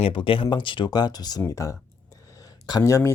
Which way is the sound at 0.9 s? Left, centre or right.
Left.